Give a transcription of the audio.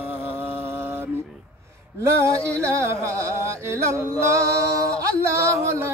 La ilaha illallah, Allah.